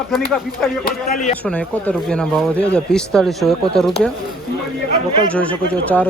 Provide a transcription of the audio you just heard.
171 રૂપિયાના ભાવો થયા છે, 4571 રૂપિયા. વકલ જોઈ શકો છો, ચાર.